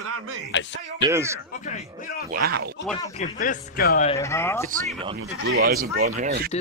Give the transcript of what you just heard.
I it is. Wow. Look at this guy, huh? It's young with blue eyes and blonde hair.